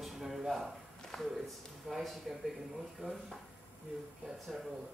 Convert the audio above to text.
Very well. So it's a device you can pick an emoticon. You get several.